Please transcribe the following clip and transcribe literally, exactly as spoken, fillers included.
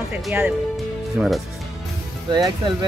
El día de hoy. Muchísimas gracias. Soy Axel.